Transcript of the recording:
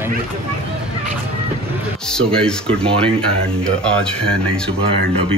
So guys good morning and आज है नई सुबह एंड अभी।